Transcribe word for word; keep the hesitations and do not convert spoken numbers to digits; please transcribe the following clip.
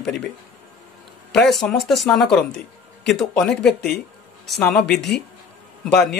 ପାରିବେ। ପ୍ରାୟ ସମସ୍ତେ ସ୍ନାନ କରନ୍ତି, କିନ୍ତୁ ଅନେକ ବ୍ୟକ୍ତି ସ୍ନାନ ବିଧି ବା।